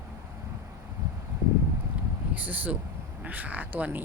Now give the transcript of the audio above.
Isuzu นะคะตัวนี้